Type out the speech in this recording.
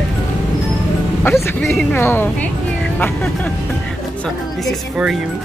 Ano sabihin mo? Thank you. So, this is for you.